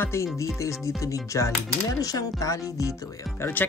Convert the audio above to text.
Natin yung details dito ni Jollibee. Meron siyang tali dito eh. Pero check